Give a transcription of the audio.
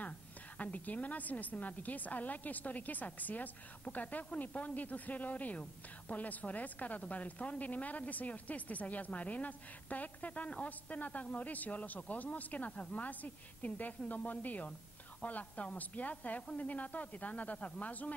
Αντικείμενα συναισθηματικής αλλά και ιστορικής αξίας που κατέχουν οι πόντιοι του Θρυλορίου. Πολλές φορές κατά το παρελθόν, την ημέρα της γιορτής της Αγίας Μαρίνας, τα έκθεταν ώστε να τα γνωρίσει όλος ο κόσμος και να θαυμάσει την τέχνη των ποντίων. Όλα αυτά όμως πια θα έχουν τη δυνατότητα να τα θαυμάζουμε.